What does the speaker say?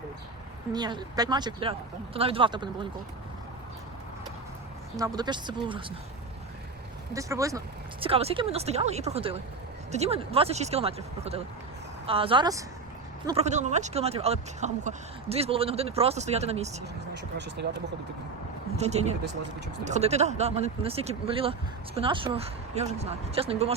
Ні, 5 матчів підряд. То навіть два в тебе не було ніколи. На Будапешті це було ужасно. Десь приблизно. Цікаво, скільки ми настояли і проходили. Тоді ми 26 кілометрів проходили. А зараз, ну, проходили ми менше кілометрів, але бляха, 2,5 години просто стояти на місці. Я не знаю, що краще стояти або ходити. Ні. Десь лазити, чим стояти. Ходити, да, мене настільки боліла спина, що я вже не знаю. Чесно, якби можна.